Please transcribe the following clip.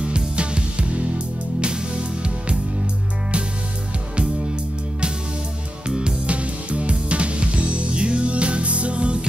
You look so